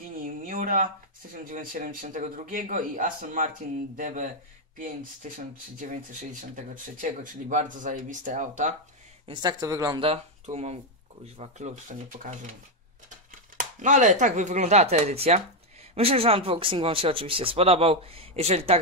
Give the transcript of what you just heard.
Miura z 1972 i Aston Martin DB5 z 1963, czyli bardzo zajebiste auta. Więc tak to wygląda. Tu mam kuźwa klucz, to nie pokażę. No ale tak by wyglądała ta edycja. Myślę, że unboxing wam się oczywiście spodobał. Jeżeli tak,